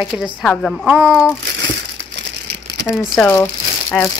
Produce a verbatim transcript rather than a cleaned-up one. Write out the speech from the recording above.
I could just have them all. And so I have